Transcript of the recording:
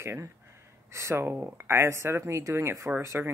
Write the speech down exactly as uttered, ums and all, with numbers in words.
So I, instead of me doing it for a serving